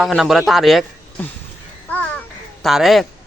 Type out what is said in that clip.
বাপের নাম বলে তারেক। তারেক।